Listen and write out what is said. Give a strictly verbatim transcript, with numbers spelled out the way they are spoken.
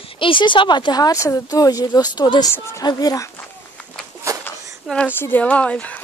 I svi sabajte Harisa da dođe do sto deset subscribera. Danas ide live.